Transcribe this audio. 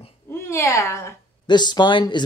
Yeah. This spine is